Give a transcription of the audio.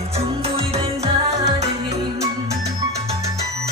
Chung vui bên gia đình.